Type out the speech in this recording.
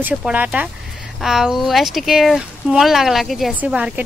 ପଡ଼ାଟା। ଆଉ ଆଜ୍ ଟିକେ ମନ୍ ଲାଗଲା କି ଯାଏସି ବାହାରକେ।